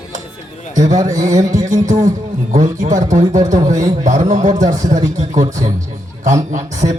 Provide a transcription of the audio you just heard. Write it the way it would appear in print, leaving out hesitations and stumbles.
এবার এএমটি কিন্তু গোলকিপার পরিবর্তন হয়ে 12 নম্বর জার্সিধারী কি করছেন, সেভ।